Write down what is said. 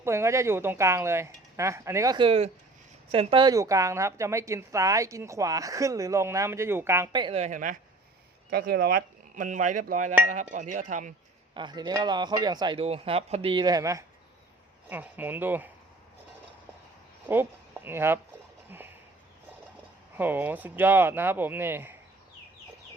ปืนก็จะอยู่ตรงกลางเลยนะ อันนี้ก็คือ center อยู่กลางนะครับ จะไม่กินซ้ายกินขวาขึ้นหรือลงนะ มันจะอยู่กลางเป๊ะเลยเห็นไหม ก็คือเราวัดมันไว้เรียบร้อยแล้วนะครับ ก่อนที่จะทำอ่ะทีนี้ก็ลองเข้าเหวี่ยงใส่ดูนะครับ พอดีเลยเห็นไหม อ่ะหมุนดู ปุ๊บนี่ครับ โหสุดยอดนะครับผมนี่